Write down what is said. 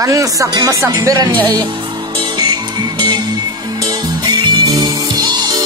An sak hmasak ber a nih hei.